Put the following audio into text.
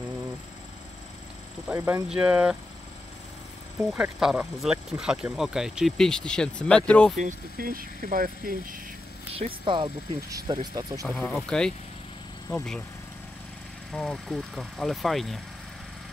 Tutaj będzie pół hektara z lekkim hakiem. Okej, czyli 5000 metrów. Tak jest, 5, chyba jest 5300 albo 5400, coś takiego. Okej. Dobrze. O kurka, ale fajnie.